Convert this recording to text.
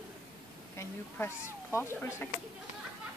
Can you press pause for a second?